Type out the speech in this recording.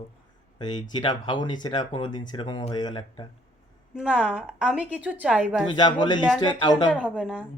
এই যেটা ভাবোনি সেটা কোনোদিন সেরকমও হয়ে গেল একটা। না, আমি কিছু চাই। তুমি যা বললে list out of হবে না।